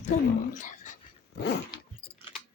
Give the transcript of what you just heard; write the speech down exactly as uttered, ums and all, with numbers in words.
Tamam.